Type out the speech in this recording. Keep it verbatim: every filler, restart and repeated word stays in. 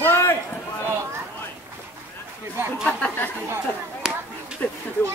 Play! Stay back, stay back.